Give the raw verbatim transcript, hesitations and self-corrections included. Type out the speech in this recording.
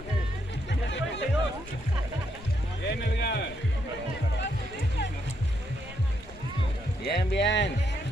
Bien, Edgar. Bien, bien.